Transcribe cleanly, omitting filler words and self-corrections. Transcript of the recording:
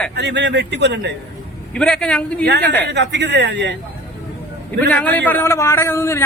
അത് ഇവനെ വെട്ടിക്കൊല്ലണ്ടേ? ഇവരെയൊക്കെ ഞങ്ങൾക്ക് ജീവിക്കണ്ടേ? കത്തിക്കുന്നില്ല ഞാൻ. ഇപ്പൊ ഞങ്ങൾ ഈ പറഞ്ഞ പോലെ വാടക ഒന്നും.